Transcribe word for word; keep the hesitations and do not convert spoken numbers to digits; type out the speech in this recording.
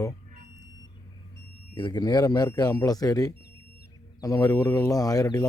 இதுக்கு நேராக மேற்கே அம்பலசேரி அந்த மாதிரி ஊர்கள்லாம் ஆயிரம் அடிலாம்.